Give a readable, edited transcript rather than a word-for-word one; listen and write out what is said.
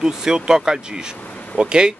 do seu toca-disco, ok?